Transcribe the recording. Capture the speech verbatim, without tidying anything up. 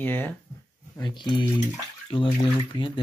É, aqui eu lavei a roupinha dela.